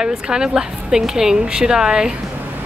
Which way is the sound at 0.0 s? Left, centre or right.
Centre.